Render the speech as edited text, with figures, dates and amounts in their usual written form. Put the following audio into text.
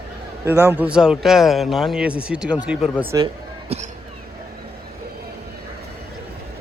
இதுதான் புதுசாக விட்ட நான் ஏசி சீட்டு come sleeper bus.